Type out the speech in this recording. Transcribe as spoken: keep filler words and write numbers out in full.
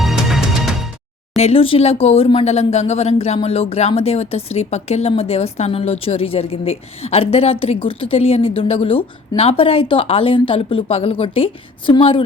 నెల్లూరు జిల్లా కోవూరు మండలం గంగవరం గ్రామంలో గ్రామదేవత శ్రీ పక్కెల్లమ్మ దేవస్థానంలో చోరీ జరిగింది. అర్ధరాత్రి గుర్తు తెలియని దుండగులు నాపరాయితో ఆలయం తలుపులు పగలగొట్టి సుమారు.